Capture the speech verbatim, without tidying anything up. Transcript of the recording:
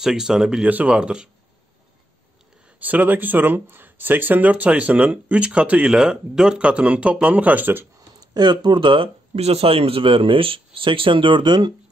sekiz tane bilyesi vardır. Sıradaki sorum seksen dört sayısının üç katı ile dört katının toplamı kaçtır? Evet, burada bize sayımızı vermiş. seksen dördün